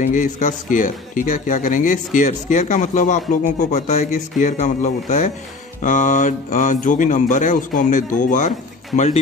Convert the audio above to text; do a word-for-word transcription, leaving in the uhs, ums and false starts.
इसका स्क्वायर, ठीक है। क्या करेंगे? स्क्वायर। स्क्वायर का मतलब आप लोगों को पता है कि स्क्वायर का मतलब होता है आ, आ, जो भी नंबर है उसको हमने दो बार मल्टी।